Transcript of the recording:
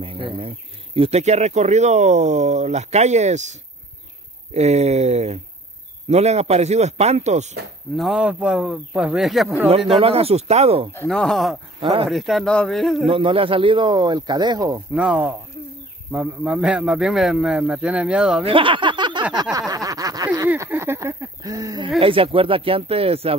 Amén, amén. Y usted que ha recorrido las calles, ¿no le han aparecido espantos? No, pues ve que por ahorita no lo han asustado. No, por ahorita no, ¿viste? No le ha salido el cadejo. No, más bien me tiene miedo a mí. Ey, ¿se acuerda que antes